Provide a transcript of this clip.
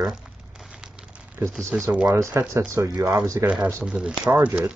Because this is a wireless headset, so you obviously got to have something to charge it.